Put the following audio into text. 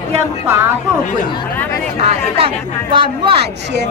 荣华富贵，会当圆满成。